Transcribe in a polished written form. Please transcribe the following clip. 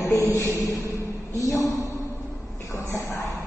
Dei io ti conservai.